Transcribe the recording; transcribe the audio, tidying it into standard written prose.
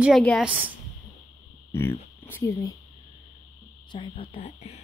I guess. Excuse me. Sorry about that.